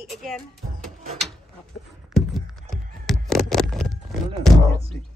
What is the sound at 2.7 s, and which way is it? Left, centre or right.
Horse, centre.